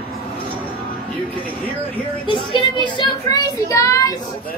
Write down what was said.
You can hear it here. This is gonna be so crazy, guys!